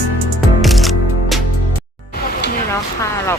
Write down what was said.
นี่แล้วค่ะเรา